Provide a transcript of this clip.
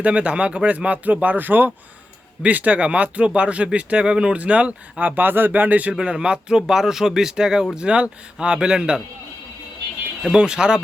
দামে ধামাকা প্রাইস মাত্র 1220 টাকা, মাত্র 1220 টাকা পাবেন original Bajaj brand steel Blender, মাত্র 1220 টাকা অরিজিনাল ব্লেন্ডার। এবং সারা।